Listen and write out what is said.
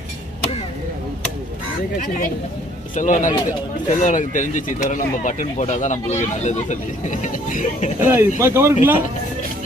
செல்வனாக்கு தெரிஞ்சிச்சு, இதோட நம்ம பட்டன் போட்டால் தான் நம்மளுக்கு நல்லது சொல்லி. இப்போ கவர் இருக்குல்ல?